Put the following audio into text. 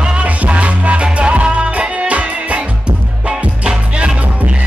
Sunshine, darling, in the